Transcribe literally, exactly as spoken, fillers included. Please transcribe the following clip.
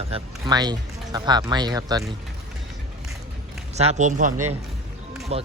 ครับ ไม่สภาพไม่ครับตอนนี้ สระผมพร้อมเด้ บ่